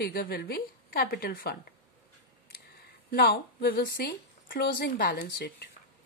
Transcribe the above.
Figure will be capital fund. Now we will see closing balance sheet.